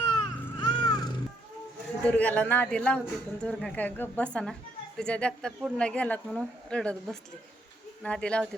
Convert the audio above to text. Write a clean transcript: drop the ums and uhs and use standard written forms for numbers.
दुर्गाला नादी लावते पण दुर्गा काय गप बसाना. तुझ्या देखता पूर्ण गेलात म्हणून रडत बसली. नादी लावते.